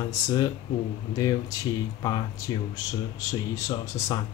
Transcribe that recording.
4、5、6、7、8、9、10、11、12、13。